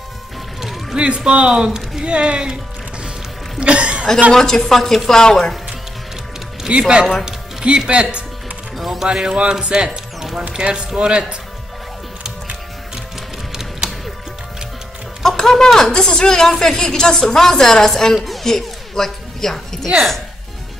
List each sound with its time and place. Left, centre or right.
0.6 s music: centre
0.9 s speech: right
4.3 s a woman's voice: centre
5.2 s a woman's voice: centre
6.8 s speech: right
8.7 s music: centre
9.0 s speech: centre
9.8 s music: centre
10.6 s speech: right
13.5 s music: centre
15.2 s a sound: centre
15.6 s a woman's voice: centre